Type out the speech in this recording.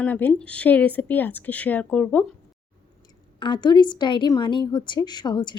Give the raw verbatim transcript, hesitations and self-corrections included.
বানাবেন সেই রেসিপি আজকে শেয়ার করব। আদরিস ডায়েরি মানেই হচ্ছে সহজ।